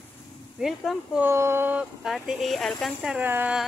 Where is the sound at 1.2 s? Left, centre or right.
Right.